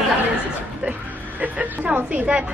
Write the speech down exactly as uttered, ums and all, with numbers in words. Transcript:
讲这件事情，对。像我自己在拍。